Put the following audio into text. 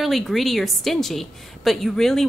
Greedy or stingy, but you really